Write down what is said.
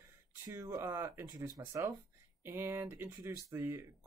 to introduce myself and introduce the